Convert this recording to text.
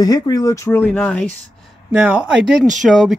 The hickory looks really nice. Now, I didn't show because